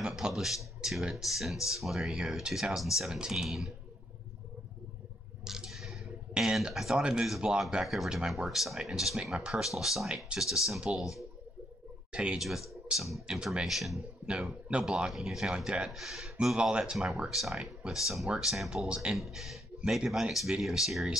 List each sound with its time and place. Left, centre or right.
0.0 s a sound: centre
0.7 s speech: centre
5.4 s a sound: centre
7.0 s speech: centre
7.8 s speech: centre
12.1 s speech: centre
12.4 s speech: centre
14.2 s speech: centre
15.1 s speech: centre
15.9 s speech: centre
17.3 s speech: centre
18.9 s speech: centre
19.1 s speech: centre